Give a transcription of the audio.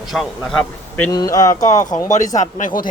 ช่องนะครับ เป็นก็ของบริษัทไมโครเท